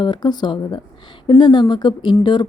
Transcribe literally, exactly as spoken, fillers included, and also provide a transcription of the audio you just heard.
എല്ലാവർക്കും സ്വാഗതം. ഇന്ന് നമുക്ക് ഇൻഡോർ.